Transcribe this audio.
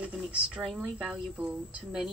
Extremely valuable to many.